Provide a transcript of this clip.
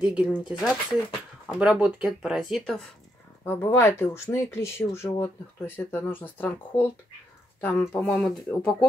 Дегельминтизации, обработки от паразитов. Бывают и ушные клещи у животных, то есть это нужно Stronghold. Там, по-моему, упаковка.